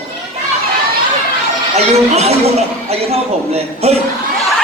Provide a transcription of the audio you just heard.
อายุเท่าผมเลย เฮ้ย